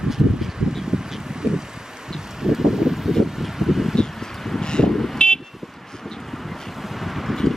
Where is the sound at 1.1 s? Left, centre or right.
Right.